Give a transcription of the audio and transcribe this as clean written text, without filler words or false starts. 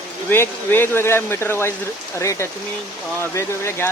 वेगवेगळ्या metre wise rate आहे. तुम्ही वेगवेगळ्या घ्या.